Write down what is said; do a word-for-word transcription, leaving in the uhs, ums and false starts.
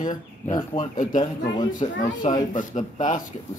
Here, there's one identical one sitting outside, but the basket was.